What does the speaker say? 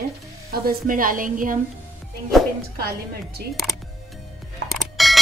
अब इसमें डालेंगे हम पिंच काली मिर्ची।